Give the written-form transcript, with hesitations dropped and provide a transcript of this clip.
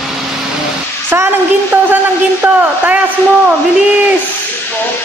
Saan ang ginto? Saan ang ginto? Tayas mo! Bilis!